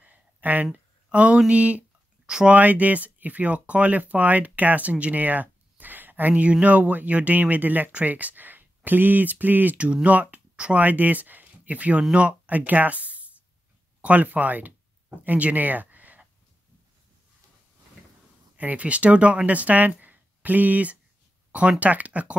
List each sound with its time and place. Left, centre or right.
0.0 s a sound: right
1.1 s speech: right
2.2 s speech: centre
2.5 s speech: right
10.5 s a sound: right
10.8 s speech: right
18.6 s speech: right
20.0 s a sound: right
21.5 s speech: right